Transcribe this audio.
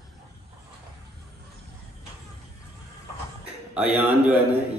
अयान जो है ना।